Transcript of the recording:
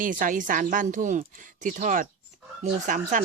นี่สาวอีสานบ้านทุ่งที่ทอด หมูสามชั้น